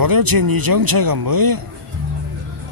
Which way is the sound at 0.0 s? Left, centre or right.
Right.